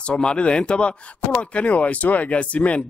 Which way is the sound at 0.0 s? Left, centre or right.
Centre.